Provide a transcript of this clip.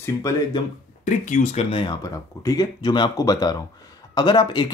Simple है एकदम, trick use करना है यहाँ पर आपको, ठीक है, जो मैं आपको बता रहा हूँ। अगर आप एक